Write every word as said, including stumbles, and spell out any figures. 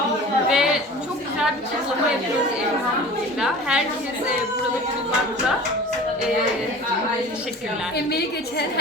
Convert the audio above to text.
Ve çok güzel bir kutlama yapıyoruz elhamdülillah. Herkes e, burada bulunmakta. E, teşekkürler. Emeği geçen.